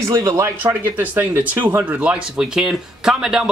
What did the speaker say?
Leave a like. Try to get this thing to 200 likes if we can. Comment down